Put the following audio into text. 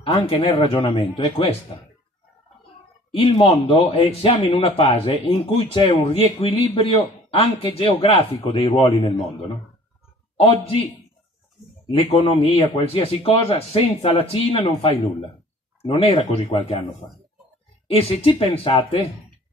Anche nel ragionamento è questa. Il mondo, siamo in una fase in cui c'è un riequilibrio anche geografico dei ruoli nel mondo, no? Oggi l'economia, qualsiasi cosa, senza la Cina non fai nulla. Non era così qualche anno fa. E se ci pensate,